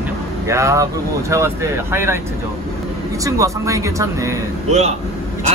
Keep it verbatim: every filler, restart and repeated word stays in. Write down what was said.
야, 그리고 제가 봤을 때 하이라이트죠. 이 친구가 상당히 괜찮네. 뭐야?